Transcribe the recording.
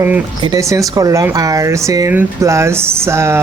এটাই চেঞ্জ করলাম। আর chain plus.